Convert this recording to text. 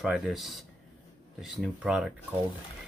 Try this new product called